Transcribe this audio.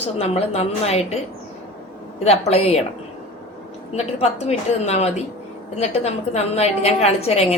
നമ്മൾ നന്നായിട്ട് ഇത് അപ്ലൈ ചെയ്യണം. എന്നിട്ടൊരു 10 മിനിറ്റ് നിന്നാൽ മതി. എന്നിട്ട് നമുക്ക് നന്നായിട്ട് ഞാൻ കാണിച്ചു തരാം.